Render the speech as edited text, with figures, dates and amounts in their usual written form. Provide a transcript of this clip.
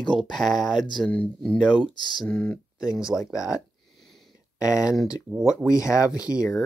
Legal pads and notes and things like that. And what we have here